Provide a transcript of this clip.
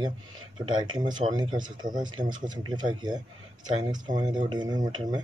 है। तो डायरेक्टली मैं सॉल्व नहीं कर सकता था, इसलिए मैं इसको सिंप्लीफाई किया है। साइन एक्स को मैंने देखो डिनोमिनेटर में।